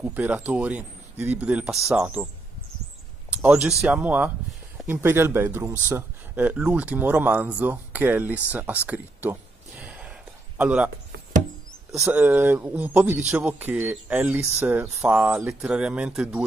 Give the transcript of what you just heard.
Recuperatori di libri del passato. Oggi siamo a Imperial Bedrooms, l'ultimo romanzo che Ellis ha scritto. Allora, un po' vi dicevo che Ellis fa letterariamente due